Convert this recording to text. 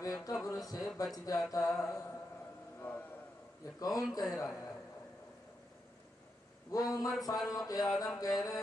कब्र से बच जाता। ये कौन कह रहा है? वो उमर फारूक आज़म कह रहे।